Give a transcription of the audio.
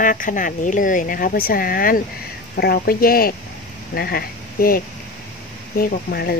ากขนาดนี้เลยนะคะ เพราะฉะนั้น เราก็แยก นะคะ แยกออกมาเลย